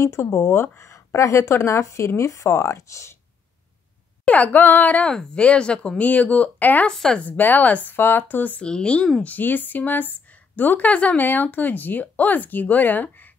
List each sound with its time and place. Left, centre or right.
0.5 s speech: left
0.8 s speech: left
4.2 s a woman's voice: left
5.0 s a woman's voice: centre
6.9 s speech: centre
7.2 s speech: left
8.6 s speech: centre
9.2 s a woman's voice: left